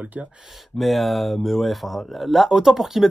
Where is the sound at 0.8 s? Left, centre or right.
Centre.